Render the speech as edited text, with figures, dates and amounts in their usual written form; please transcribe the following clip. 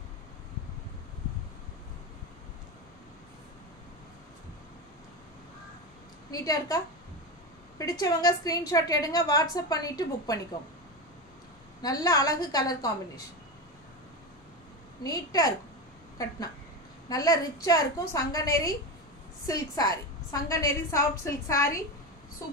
நீட்டாக இருக்கா? பிடிச்சவங்க ஸ்க்ரீன்ஷாட் எடுங்க, வாட்ஸ்அப் பண்ணிவிட்டு புக் பண்ணிக்கோங்க. நல்ல அழகு கலர் காம்பினேஷன், நீட்டாக இருக்கும். கட்டினா நல்லா ரிச்சாக இருக்கும். Sanganeri silk saree, Sanganeri soft silk saree.